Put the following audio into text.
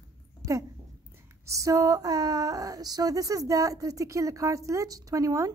Okay, so this is the triticale cartilage 21.